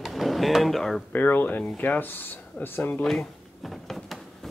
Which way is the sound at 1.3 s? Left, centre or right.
Left.